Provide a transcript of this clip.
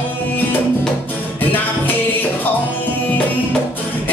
And I'm heading home.